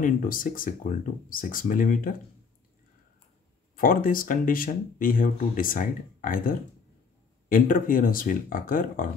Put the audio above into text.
Into 6 equal to 6 millimeter. For this condition, we have to decide either interference will occur or